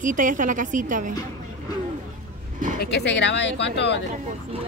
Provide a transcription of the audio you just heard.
Quita ya está la casita, ve. Es que se graba de cuánto.